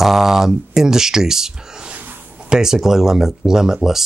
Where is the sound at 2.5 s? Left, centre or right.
Centre.